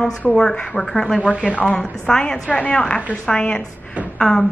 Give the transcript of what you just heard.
Homeschool work. We're currently working on science right now. After science,